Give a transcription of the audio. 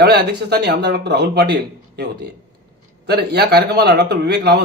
यावेळी अध्यक्षस्थानी आमदार डॉक्टर राहुल पाटील हे होते. तर या कार्यक्रमाला डॉक्टर विवेक लावंत.